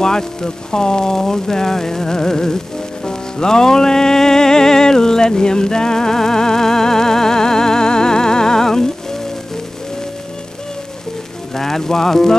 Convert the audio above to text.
Watch the pallbearers slowly let him down. That was the